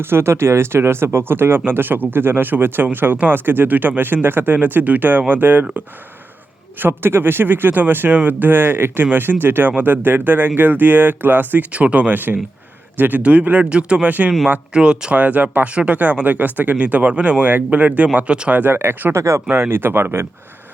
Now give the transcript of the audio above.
শ্রোতা, টিআরএস ট্রেডার্সের পক্ষ থেকে আপনাদের সকলকে জানাই শুভেচ্ছা এবং স্বাগত। আজকে যে দুইটা মেশিন দেখাতে এনেছি, দুইটাই আমাদের সবথেকে বেশি বিক্রিত মেশিনের মধ্যে একটি মেশিন, যেটা আমাদের দেড় দেড় অ্যাঙ্গেল দিয়ে ক্লাসিক ছোট মেশিন, যেটি দুই ব্লেড যুক্ত মেশিন, মাত্র 6500 টাকায় আমাদের কাছ থেকে নিতে পারবেন এবং এক ব্লেড দিয়ে মাত্র 6100 টাকায় আপনারা নিতে পারবেন।